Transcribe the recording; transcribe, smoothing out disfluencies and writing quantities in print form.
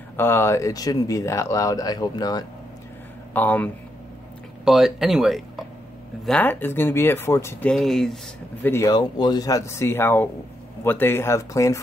It shouldn't be that loud, I hope not. But anyway, that is going to be it for today's video. We'll just have to see what they have planned.